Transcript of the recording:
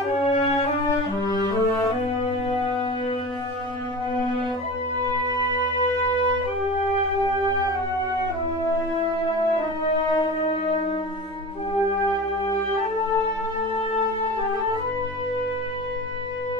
(no speech)